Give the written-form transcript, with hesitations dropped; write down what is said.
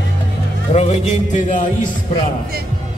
Proveniente da Ispra.